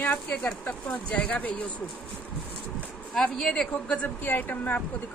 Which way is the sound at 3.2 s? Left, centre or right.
Centre.